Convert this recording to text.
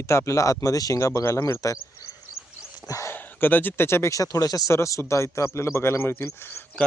इथं आपल्याला आतमध्ये शेंगा बघायला मिळत आहेत. कदाचित त्याच्यापेक्षा थोड्याशा सरससुद्धा इथं आपल्याला बघायला मिळतील.